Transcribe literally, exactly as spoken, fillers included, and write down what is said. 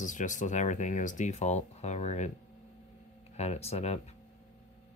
Is just with everything as default, however it had it set up.